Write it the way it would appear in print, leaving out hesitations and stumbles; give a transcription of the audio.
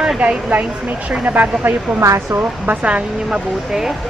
Guidelines, make sure na bago kayo pumasok, basahin niyo mabuti.